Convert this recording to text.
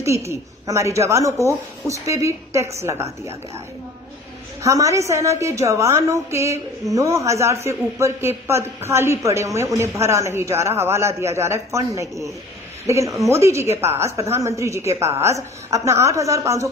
थी हमारे जवानों को, उस पर भी टैक्स लगा दिया गया है। हमारे सेना के जवानों के 9,000 से ऊपर के पद खाली पड़े हुए हैं, उन्हें भरा नहीं जा रहा, हवाला दिया जा रहा है, फंड नहीं है। लेकिन मोदी जी के पास, प्रधानमंत्री जी के पास अपना 8,500।